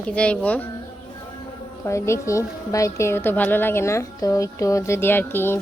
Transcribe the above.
কি যাইব, পরে দেখি বাড়িতে তো ভালো লাগে না, তো একটু যদি আর কি।